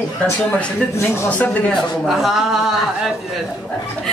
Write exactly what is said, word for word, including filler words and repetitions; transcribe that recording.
Taas soo marsatid ninka oo sardhiga. Haa, aad iyo aad.